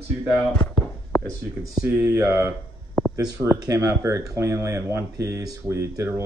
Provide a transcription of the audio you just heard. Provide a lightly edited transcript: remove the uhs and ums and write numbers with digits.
Tooth out. As you can see, this root came out very cleanly in one piece. We did a really